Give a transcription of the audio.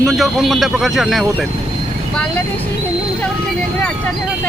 हिंदूंच्यावर कोणकोणत्या प्रकारचे अन्याय होत आहेत? बांगलादेशी हिंदूंच्यावर जे वेगवेगळे अत्याचार होत.